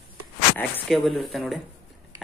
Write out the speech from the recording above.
Axe cable ಇರುತ್ತೆ ನೋಡಿ.